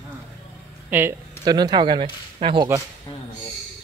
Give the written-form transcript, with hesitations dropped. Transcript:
เอ๊ะตัวนู้นเท่ากันไหมหน้า6เหรอ 5 6